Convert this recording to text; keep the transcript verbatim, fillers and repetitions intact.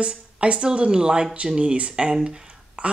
I still didn't like Janice, and